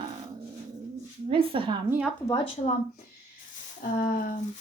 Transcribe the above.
В інстаграмі я побачила.